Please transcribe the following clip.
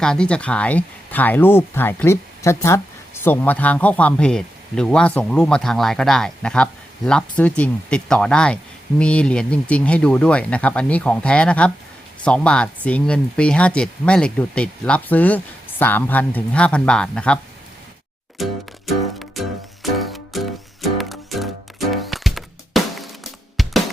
การที่จะขายถ่ายรูปถ่ายคลิปชัดๆ ส่งมาทางข้อความเพจ หรือว่าส่งรูปมาทางไลน์ก็ได้นะครับ รับซื้อจริงติดต่อได้ มีเหรียญจริง ๆ ให้ดูด้วยนะครับ อันนี้ของแท้นะครับ 2 บาทสีเงินปี 57 แม่เหล็กดูดติด รับซื้อ 3,000 ถึง 5,000 บาทนะครับ